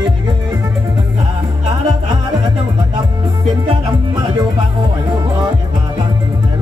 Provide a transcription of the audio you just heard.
คือมันกาอาราธาเจ้าก็จำเป็นกาดำมาอยู่ป่าอ้อยโอ้ยตาตั้งแต่